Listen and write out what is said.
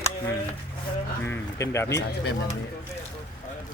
เป็นแบบนี้ จะเป็นแบบนี้